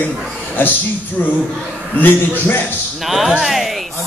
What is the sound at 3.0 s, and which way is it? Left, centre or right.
Speech, centre.